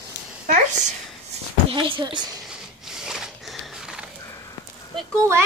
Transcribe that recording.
First, okay, so it's, wait, go away.